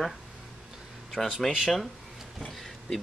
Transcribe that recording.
Transmission. The